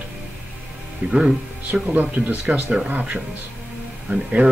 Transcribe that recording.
The group circled up to discuss their options. An air